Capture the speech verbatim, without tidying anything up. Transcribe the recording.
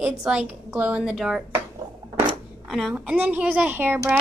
It's like glow in the dark. I know. And then here's a hairbrush.